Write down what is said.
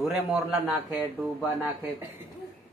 दूरे मोरला नाखे, डूबा नाखे।